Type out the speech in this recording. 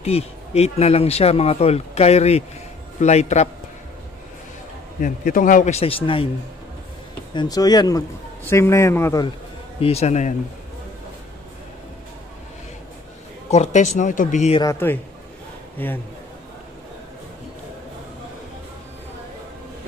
8 na lang siya mga tol. Kyrie Flytrap. Yan. Itong hawak is size 9. Yan. So yan, same na yan mga tol. Isa na yan. Cortez, no? Ito bihira to eh. Ayan.